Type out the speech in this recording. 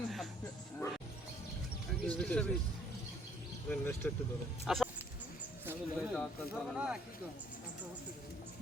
Next একটু ধরো।